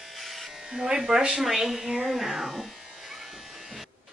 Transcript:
How do I brush my hair now?